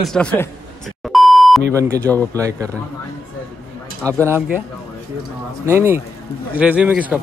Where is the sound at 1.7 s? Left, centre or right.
Centre.